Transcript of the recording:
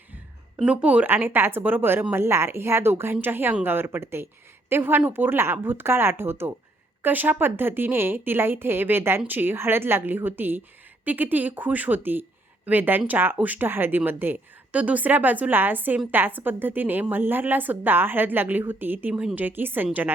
नुपूर आणि त्याचबरोबर मल्हार ह्या दोघांच्याही अंगावर पडते. तेव्हा नुपूरला भूतकाळ आठवतो, कशा पद्धतीने तिला इथे वेदांची हळद लागली होती, ती किती खुश होती वेदांच्या उष्ट हळदीमध्ये. तो दुसऱ्या बाजूला सेम त्याच पद्धतीने मल्हारला सुद्धा हळद लागली होती, ती म्हणजे की संजना.